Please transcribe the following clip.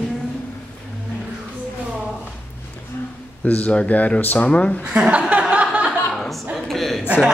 This is our guide, Osama. Okay. Say